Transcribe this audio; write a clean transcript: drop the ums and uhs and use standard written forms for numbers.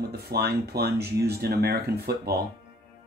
With the flying plunge used in American football.